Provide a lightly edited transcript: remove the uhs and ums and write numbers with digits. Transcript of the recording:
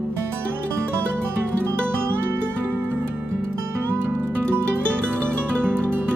(no speech)